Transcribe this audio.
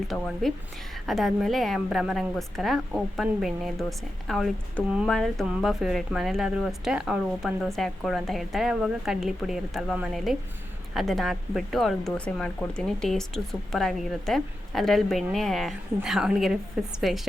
ತೊಗೊಂಡ್ವಿ. ಅದಾದಮೇಲೆ ಭ್ರಮರಂಗೋಸ್ಕರ ಓಪನ್ ಬೆಣ್ಣೆ ದೋಸೆ. ಅವಳಿಗೆ ತುಂಬ ಅಂದರೆ ತುಂಬ ಫೇವ್ರೇಟ್. ಮನೇಲಾದರೂ ಅಷ್ಟೇ, ಅವಳು ಓಪನ್ ದೋಸೆ ಹಾಕ್ಕೊಡು ಅಂತ ಹೇಳ್ತಾಳೆ. ಆವಾಗ ಕಡ್ಲೆ ಪುಡಿ ಇರುತ್ತಲ್ವ ಮನೇಲಿ, ಅದನ್ನು ಹಾಕ್ಬಿಟ್ಟು ಅವಳಿಗೆ ದೋಸೆ ಮಾಡಿಕೊಡ್ತೀನಿ. ಟೇಸ್ಟು ಸೂಪರಾಗಿರುತ್ತೆ. ಅದರಲ್ಲಿ ಬೆಣ್ಣೆ ದಾವಣಗೆರೆ ಸ್ಪೆಷಲ್.